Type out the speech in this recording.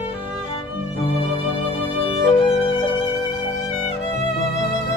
(no speech)